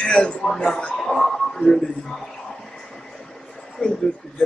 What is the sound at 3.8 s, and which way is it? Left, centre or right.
Speech, centre.